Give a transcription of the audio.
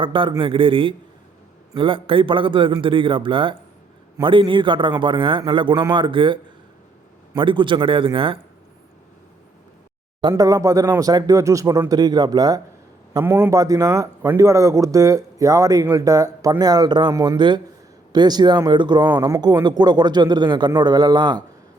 கரெக்டாக இருக்குங்க கிடேரி. நல்லா கை பழக்கத்தில் இருக்குன்னு தெரிவிக்கிறாப்புல. மடியை நீவி காட்டுறாங்க பாருங்கள், நல்ல குணமாக இருக்குது. மடி கூச்சம் கிடையாதுங்க. கன்றெல்லாம் பார்த்துட்டு நம்ம செலக்டிவாக சூஸ் பண்ணுறோன்னு தெரிவிக்கிறாப்புல. நம்மளும் பார்த்தீங்கன்னா வண்டி வாடகை கொடுத்து வியாபாரிகள்கிட்ட பண்ணையாளர்கிட்ட நம்ம வந்து பேசி தான் நம்ம எடுக்கிறோம். நமக்கும் வந்து கூட குறைச்சி வந்துடுதுங்க கண்ணோட விலைலாம்.